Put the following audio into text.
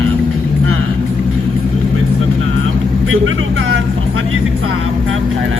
ซึ่งเป็นสนามปิดฤดูกาล 2023 ครับ ใช่แล้ว